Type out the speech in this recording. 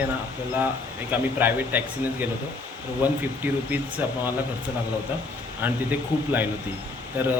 ना आपल्याला एक आम्ही प्रायव्हेट टॅक्सीनेच गेलो होतो, तर 150 रुपीज आम्हाला खर्च लागला होता आणि तिथे खूप लाईन होती. तर.